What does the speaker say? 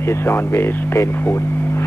Is always painful.